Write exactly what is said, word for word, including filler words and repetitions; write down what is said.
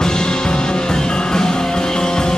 (no speech)